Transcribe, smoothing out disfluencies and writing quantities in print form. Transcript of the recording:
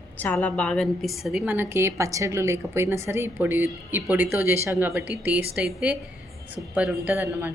చాలా బాగా అనిపిస్తుంది. మనకి ఏ పచ్చళ్ళు లేకపోయినా సరే ఈ పొడితో చేసాం కాబట్టి టేస్ట్ అయితే సూపర్ ఉంటుంది అన్నమాట.